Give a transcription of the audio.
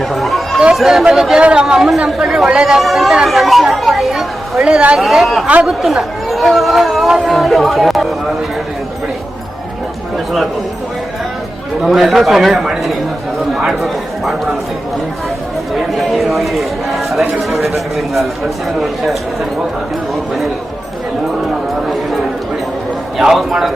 ದೇವಸ್ಥಾನ ಬಗ್ಗೆ ದೇವರು ಅಮ್ಮನ ನಂಬ್ಕೊಂಡ್ರೆ ಒಳ್ಳೇದಾಗುತ್ತೆ ಅಂತ ನಾನು ಮನಸ್ಸು ನಂಬ್ಕೊಂಡಿದ್ದೀನಿ. ಒಳ್ಳೇದಾಗಿದೆ, ಆಗುತ್ತು. ನಮ್ಮ ಹೆಸರು ಸ್ವಾಮಿ. ಮಾಡಿದ್ದೀನಿ, ಮಾಡಬೇಕು, ಮಾಡ್ಬಿಡೋಣ. ಏನು ಗಟ್ಟಿಯಾಗಿ ತಲೆ ಕೆಡಿಸ್ಕೊಬೇಕಂದ್ರೆ ನಿಮ್ಗೆ ಅಲ್ಲಿ ಕಳಿಸಿದ ಮನುಷ್ಯ ಸರಿ ಹೋಗಿ ಬರ್ತೀನಿ, ಹೋಗಿ ಬನ್ನಿ. 3, 6, 7, 8 ಬಿಡಿ. ಯಾವ್ದು ಮಾಡೋದು?